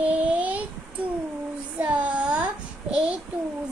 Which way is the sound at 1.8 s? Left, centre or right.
Centre.